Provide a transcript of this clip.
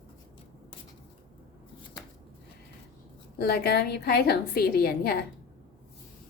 แล้วก็มีไพ่ของสี่เหรียญค่ะ